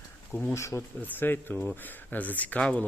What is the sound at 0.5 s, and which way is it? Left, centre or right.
Speech, left.